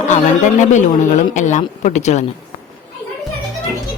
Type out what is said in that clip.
അവൻ തന്നെ ബലൂണുകളും എല്ലാം പൊട്ടിച്ചു കളഞ്ഞു.